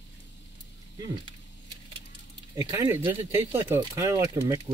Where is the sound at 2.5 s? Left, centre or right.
Centre.